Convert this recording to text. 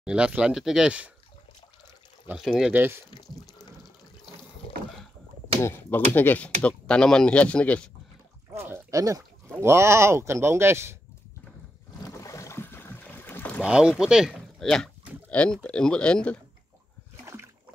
Lihat selanjutnya guys. Langsung ya guys. Nih bagusnya guys untuk tanaman hias ini guys. Ini. Wow, ikan baung guys. Baung putih ya. End.